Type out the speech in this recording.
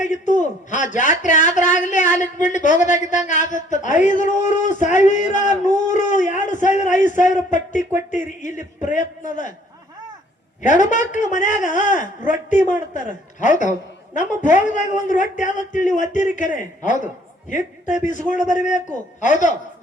ಆಗಿತ್ತು. ಹಾ, ಜಾತ್ರೆ ಆದ್ರ ಆಗ್ಲಿ, ಆಲಿಕ್ ಬಿಡ್ಲಿ, ಭೋಗದಾಗಿದ್ದಂಗ ಆದತ್ತ. 500, 1000, 100, 2000, 5000 ಪಟ್ಟಿ ಕೊಟ್ಟಿರಿ. ಇಲ್ಲಿ ಪ್ರಯತ್ನದ ಹೆಣ್ಮಕ್ಳು ಮನ್ಯಾಗ ರೊಟ್ಟಿ ಮಾಡ್ತಾರ. ಹೌದು ಹೌದು. ನಮ್ಮ ಭೋಗದಾಗ ಒಂದು ರೊಟ್ಟಿ ಆದ ತಿಳಿ ಒತ್ತಿರಿ ಖರೆ. ಹೌದು. ಹಿಟ್ಟ ಬಿಸ್ಕೊಂಡು ಬರಬೇಕು. ಹೌದು.